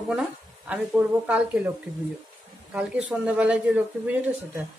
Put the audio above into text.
না, আমি করব কালকে লক্ষ্মী পুজো, কালকে সন্ধ্যাবেলায় যে লক্ষ্মী পুজোটা সেটা।